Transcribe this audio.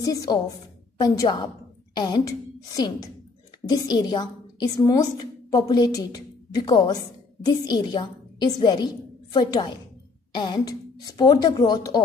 Of Punjab and Sindh. This area is most populated because this area is very fertile and support the growth.